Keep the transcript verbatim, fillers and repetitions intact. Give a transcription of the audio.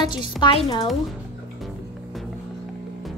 Spino.